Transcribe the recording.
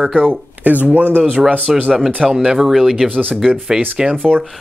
Jericho is one of those wrestlers that Mattel never really gives us a good face scan for.